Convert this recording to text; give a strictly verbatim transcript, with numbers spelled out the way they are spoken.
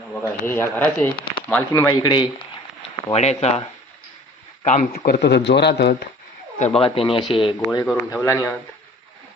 बघा, हे या घराचे मालकीनबाई इकडे वड्याचा काम करत होत जोरात होत. तर बघा, त्यांनी असे गोळे करून ठेवला नाही होत.